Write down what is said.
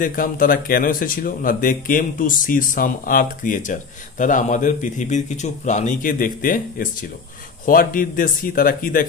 They come? তারা কেন এসেছিল? না, they came to see some earth creature. তারা আমাদের পৃথিবীর কিছু প্রাণীকে দেখতে এসেছিল। What did they see? তারা কি দেখে?